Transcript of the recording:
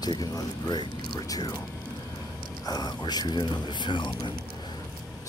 Take another break or two, or shoot another film. And